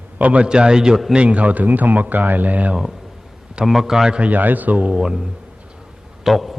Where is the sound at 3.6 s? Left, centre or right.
Centre.